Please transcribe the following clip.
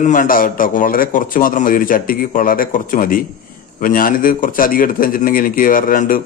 വേണ്ട കേട്ടോ, വളരെ കുറച്ച് മാത്രം മതി. ഒരു ചട്ടിക്ക് വളരെ കുറച്ച് മതി. അപ്പം ഞാനിത് കുറച്ച് അധികം എടുത്ത് വെച്ചിട്ടുണ്ടെങ്കിൽ എനിക്ക് വേറെ രണ്ട്